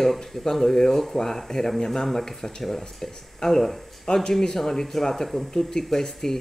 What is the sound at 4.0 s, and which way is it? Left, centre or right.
Speech, left.